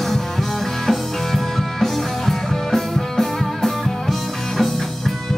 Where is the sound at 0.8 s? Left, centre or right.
Centre.